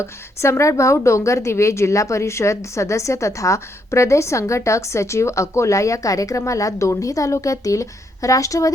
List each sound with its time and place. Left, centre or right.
0.0 s a woman's voice: left